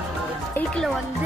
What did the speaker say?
பைக்கில் வந்து.